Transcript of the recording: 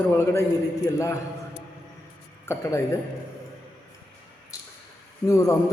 ಒಳಗಡೆ ಈ ರೀತಿ ಎಲ್ಲ ಕಟ್ಟಡ ಇದೆ. ನೀವು.